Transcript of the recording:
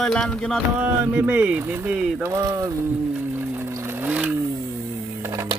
ឡានចំណតទៅអើយមេមេមេមេទៅអើយ។